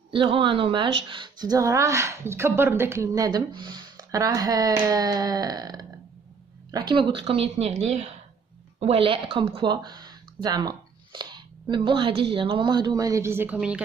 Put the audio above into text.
Il rend un hommage, c'est-à-dire راه يكبر بداك البنادم، راه كيما قلت لكم يثني عليه ولاء، comme quoi زعما. Mais bon، هذه هي normalement، هادو هما les visées.